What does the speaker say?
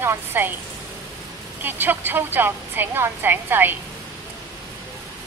按4。結束操作請按井掣。